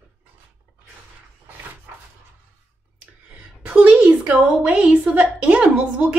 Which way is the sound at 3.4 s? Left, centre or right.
Centre.